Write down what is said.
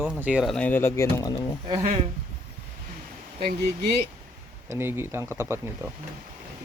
Nasira na yung lalagyan ng ano mo. Tanggigi. Tanigi lang katapat nito.